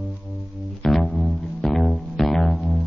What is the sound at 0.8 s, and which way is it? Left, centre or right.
Music, centre.